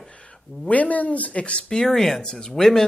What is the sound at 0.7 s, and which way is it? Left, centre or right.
Speech, left.